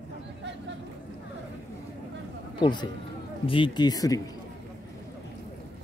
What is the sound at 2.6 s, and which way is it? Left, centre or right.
Speech, centre.